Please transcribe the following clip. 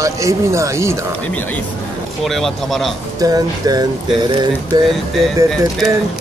海老名いいな。海老名いいっすね。これはたまらん。てんてんてれんてんててててん。